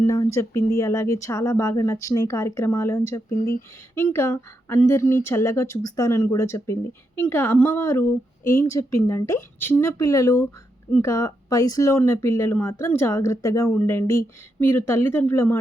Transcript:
అని చెప్పింది. అలాగే చాలా బాగా నచ్చినాయి కార్యక్రమాలు అని చెప్పింది. ఇంకా అందరినీ చల్లగా చూస్తానని కూడా చెప్పింది. ఇంకా అమ్మవారు ఏం చెప్పిందంటే, చిన్నపిల్లలు ఇంకా వయసులో ఉన్న పిల్లలు మాత్రం జాగ్రత్తగా ఉండండి. మీరు తల్లిదండ్రుల మాట.